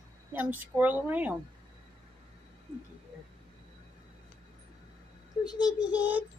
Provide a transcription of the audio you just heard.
Let them squirrel around. Look here. You sleepyhead.